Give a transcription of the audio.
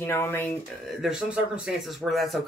You know, I mean, there's some circumstances where that's okay.